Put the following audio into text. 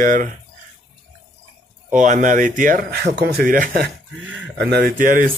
O anadetear, ¿cómo se dirá? Anadetear.